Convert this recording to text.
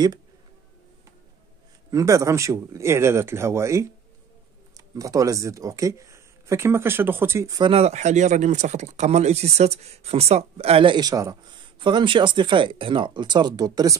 من بعد غنمشيو للاعدادات الهوائي، نضغطوا على زد OK. فكما كتشاهدوا خوتي، فأنا حاليا راني ملتقط القمر الاوتيلسات 5 بأعلى إشارة. فغنمشي أصدقائي هنا للتردد.